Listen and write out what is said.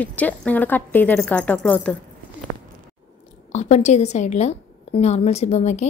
നിങ്ങൾ കട്ട് ചെയ്തെടുക്കുക കേട്ടോ. ക്ലോത്ത് ഓപ്പൺ ചെയ്ത സൈഡിൽ നോർമൽ സിബും വയ്ക്കുക.